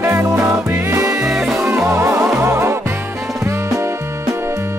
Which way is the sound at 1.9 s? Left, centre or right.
Right.